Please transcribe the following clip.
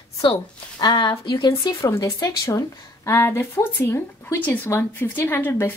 So you can see from the section, the footing, which is 1500 by